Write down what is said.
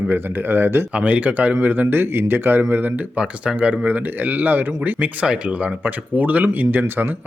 വരുന്നുണ്ട്. അതായത് അമേരിക്കക്കാരും വരുന്നുണ്ട്, ഇന്ത്യക്കാരും വരുന്നുണ്ട്, പാകിസ്ഥാൻകാരും വരുന്നുണ്ട്. എല്ലാവരും കൂടി മിക്സ് ആയിട്ടുള്ളതാണ്. പക്ഷെ കൂടുതലും ഇന്ത്യൻസാണ്.